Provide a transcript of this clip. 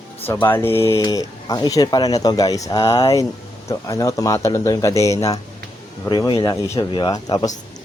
So bali, ang issue pala nito guys ay tumatalon daw yung kadena. Bro mo yun lang issue, di ba? Tapos